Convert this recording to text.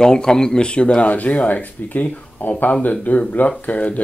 Donc, comme M. Bélanger a expliqué, on parle de deux blocs de